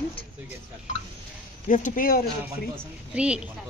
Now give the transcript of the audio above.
So you can start. We have to pay or is it free? Free.